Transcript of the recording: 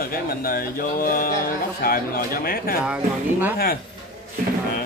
Cái mình vô góc xài mình ngồi cho mát ha. Ngồi nghỉ mát ha.